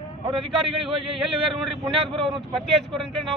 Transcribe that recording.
ಅವ್ರ ಅಧಿಕಾರಿಗಳಿಗೆ ಹೋಗಿ ಎಲ್ಲಿ ಬೇರೆ ನೋಡ್ರಿ ಪುಣ್ಯಾತ್ಮರು ಅವ್ರನ್ನ ಪತ್ತೆ ಹಚ್ಕೊಡ್ರಿ ಅಂತೇಳಿ ನಾವು.